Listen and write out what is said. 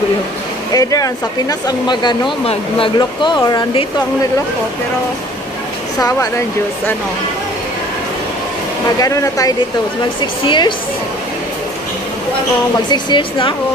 Either ang sa Pinas ang magloko or andito ang magloko, pero sawa ng Diyos, ano. Magano na tayo dito, mag 6 years. Oh, mag 6 years na ako.